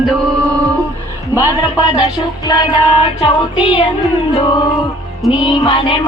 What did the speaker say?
ಭಾದ್ರಪದ ಶುಕ್ಲದ ಚೌತಿಯಂದು ನೀ ಮನೆ.